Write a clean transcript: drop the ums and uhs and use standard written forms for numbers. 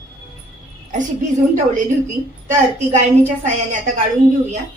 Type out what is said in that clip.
अशी भिजवून ठेवलेली होती, तर ती गाळणीच्या साहाय्याने आता गाळून घेऊया.